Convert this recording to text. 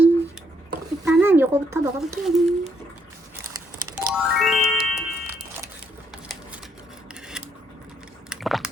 일단은 요거부터 먹어볼게요.